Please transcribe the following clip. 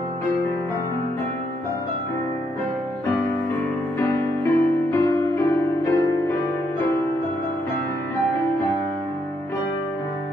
(no speech)